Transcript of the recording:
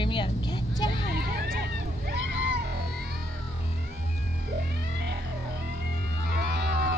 Screaming at him, get down, get down.